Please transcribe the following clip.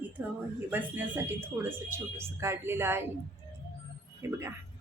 इथं हे बसण्यासाठी थोडंसं छोटंसं काढलेलं आहे. हे बघा.